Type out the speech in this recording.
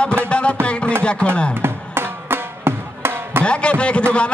بریڈاں دا پیکٹ نہیں چک ہونا۔ بہہ کے دیکھ جواناں۔